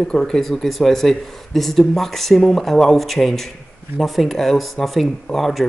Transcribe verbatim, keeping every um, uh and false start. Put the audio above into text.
Core case, okay, so I say this is the maximum allowed change, nothing else, nothing larger.